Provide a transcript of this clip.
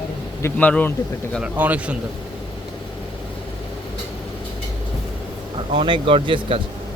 Deep মারুন টাইপের একটা কালার, অনেক সুন্দর আর অনেক গর্জিয়াস কাজ।